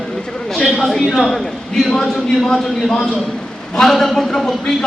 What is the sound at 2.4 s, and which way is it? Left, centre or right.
A man's voice, centre.